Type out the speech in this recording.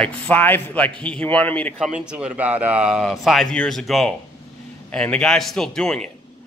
Like he wanted me to come into it about 5 years ago, and the guy's still doing it.